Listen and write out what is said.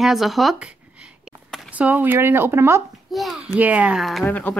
Has a hook. So, are you ready to open them up? Yeah. Yeah, I haven't opened.